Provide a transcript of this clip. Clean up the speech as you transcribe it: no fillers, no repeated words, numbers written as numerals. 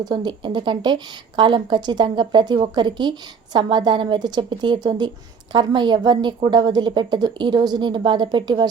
ఎందుకంటే కాలం ఖచ్చితంగా ప్రతి ఒక్కరికి సమాధానం అయితే చెప్పి తీరుతుంది. కర్మ ఎవరిని కూడా వదిలిపెట్టదు. ఈరోజు నేను బాధ పెట్టి.